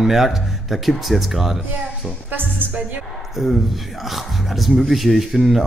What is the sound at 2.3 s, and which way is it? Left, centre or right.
Speech, right.